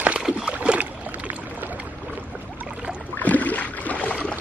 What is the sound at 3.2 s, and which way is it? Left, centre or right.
Boat, left.